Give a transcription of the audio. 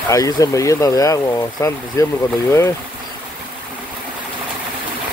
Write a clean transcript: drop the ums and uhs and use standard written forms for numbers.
Allí se me llena de agua bastante siempre cuando llueve.